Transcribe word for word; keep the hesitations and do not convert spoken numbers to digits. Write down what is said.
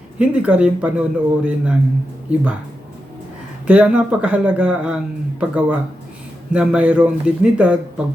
Hindi ka rin panonoorin ng iba. Kaya napakahalaga ang paggawa na mayroong dignidad, pag.